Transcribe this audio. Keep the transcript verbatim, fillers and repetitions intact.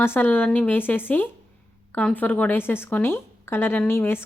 మసాలాలన్నీ వేసేసి కార్న్ఫ్లోర్ కూడా వేసేసుకొని కలర్ అన్నీ వేసు.